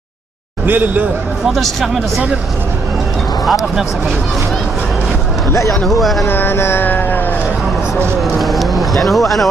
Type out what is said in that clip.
نيه لله. اتفضل يا شيخ أحمد الصابر، عرف نفسك. لا يعني هو أنا يعني هو أنا.